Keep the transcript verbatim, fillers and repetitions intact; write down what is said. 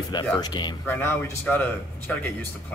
Yeah. For that first game. Right now, we just gotta just gotta get used to playing.